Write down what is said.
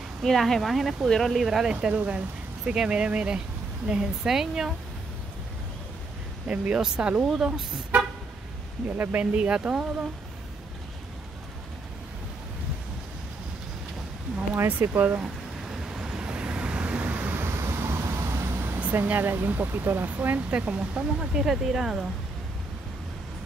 Ni las imágenes pudieron librar este lugar. Así que mire, mire, les enseño. Les envío saludos. Dios les bendiga a todos. Vamos a ver si puedo enseñar allí un poquito la fuente. Como estamos aquí retirados.